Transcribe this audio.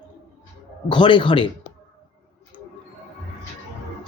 ঘরে ঘরে।